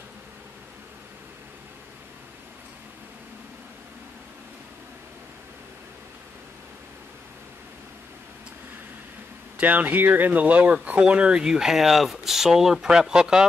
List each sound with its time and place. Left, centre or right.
9.6 s speech: right
11.0 s speech: centre